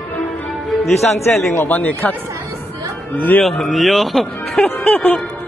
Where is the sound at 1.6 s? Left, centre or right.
Left.